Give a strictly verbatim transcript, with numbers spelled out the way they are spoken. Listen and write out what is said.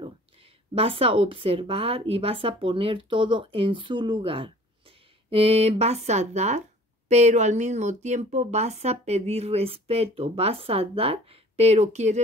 Vas a observar y vas a poner todo en su lugar. Eh, vas a dar, pero al mismo tiempo vas a pedir respeto. Vas a dar, pero quieres